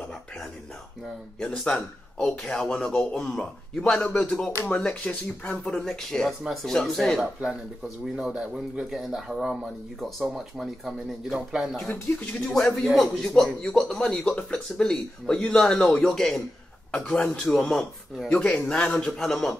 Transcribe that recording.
About planning now. No. You understand? Okay, I want to go Umrah. You might not be able to go Umrah next year, so you plan for the next year. That's massive what you say about planning, because we know that when we're getting that haram money, you got so much money coming in. You don't plan that. You can do whatever you want because you've got the money, you've got the flexibility. No. But you now know you're getting a grand to a month. Yeah. You're getting £900 a month.